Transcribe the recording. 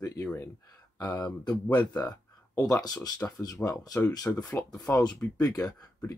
that you're in, the weather, all that sort of stuff as well. So the files will be bigger, but it